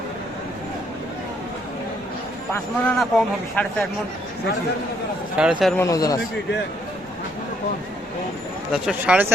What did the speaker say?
5 মণ না কম হবে, 4.5 মণ বেশি। 4.5 মণ ওজন আছে দর্শক, 4.5।